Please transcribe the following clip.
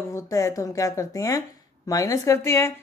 होता है तो हम क्या करते हैं, माइनस करते हैं।